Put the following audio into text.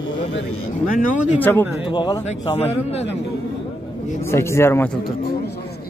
Men nima deyman? Necha bo'libdi bog'alar? 8,5 aytilib turibdi.